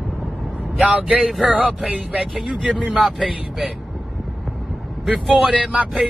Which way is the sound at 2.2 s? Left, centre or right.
Centre.